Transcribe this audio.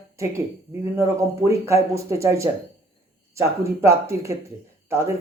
থেকে বিভিন্ন রকম পরীক্ষায় বসতে চাইছেন চাকুরি প্রাপ্তির ক্ষেত্রে, তাদের।